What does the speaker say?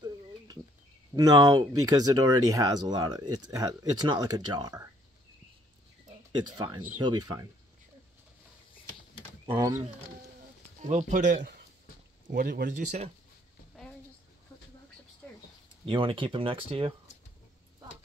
No, because it already has a lot of... It's not like a jar. It's fine. He'll be fine. We'll put it... What did you say? I just put the box upstairs. You want to keep him next to you? Box.